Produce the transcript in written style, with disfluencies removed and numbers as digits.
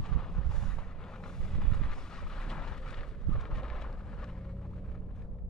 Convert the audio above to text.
(no speech)